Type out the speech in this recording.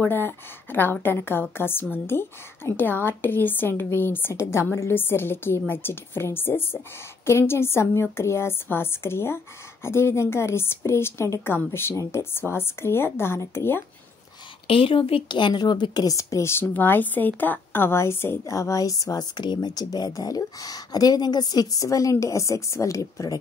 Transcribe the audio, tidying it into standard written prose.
కూడా రావటానికి అవకాశం ఉంది. అంటే arteries and veins అంటే ధమనులు సిరలకి మధ్య డిఫరెన్సెస్, కిరణజన్య సంయోగక్రియ శ్వాసక్రియ, అదేవిధంగా respiration and combustion అంటే శ్వాసక్రియ దహనక్రియ, aerobic anaerobic respiration వాయు సహిత అవాయు శ్వాసక్రియ మధ్య భేదాలు, అదేవిధంగా sexual and asexual reproduction.